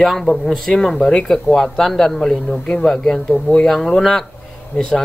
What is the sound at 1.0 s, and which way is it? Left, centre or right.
Speech, centre.